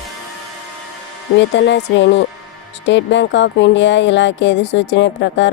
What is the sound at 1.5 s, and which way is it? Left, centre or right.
Speech, left.